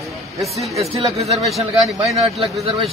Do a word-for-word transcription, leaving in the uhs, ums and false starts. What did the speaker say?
SC ఎస్టీలకు రిజర్వేషన్లు కానీ, మైనార్టీలకు రిజర్వేషన్.